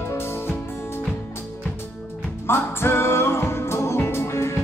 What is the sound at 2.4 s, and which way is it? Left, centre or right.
Music, left.